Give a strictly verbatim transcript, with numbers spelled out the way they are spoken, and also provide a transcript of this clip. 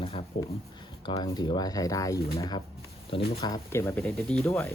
นะครับผมก็ยังถือว่าใช้ได้อยู่นะครับ ตัวนี้ลูกค้าเปลี่ยนมาเป็น SSD ด้วย